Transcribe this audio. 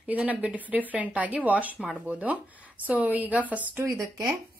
ಇದನ್ನ ಡಿಫ್ರೆಂಟ್ ಆಗಿ ವಾಶ್ ಮಾಡ್ಬೋದು. ಸೊ ಈಗ ಫಸ್ಟ್ ಇದಕ್ಕೆ